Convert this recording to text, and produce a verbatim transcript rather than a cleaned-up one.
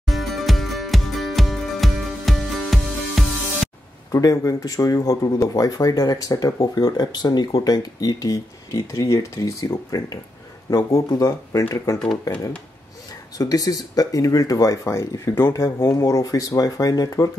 Today I'm going to show you how to do the Wi-Fi direct setup of your Epson EcoTank E T three eight three zero printer. Now go to the printer control panel. So this is the inbuilt Wi-Fi. If you don't have home or office Wi-Fi network,